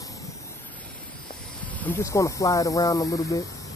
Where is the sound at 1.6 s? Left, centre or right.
Centre.